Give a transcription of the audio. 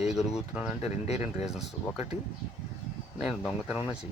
చేయగలుగుతున్నానంటే రెండే రెండు రీజన్స్. ఒకటి, నేను దొంగతనం.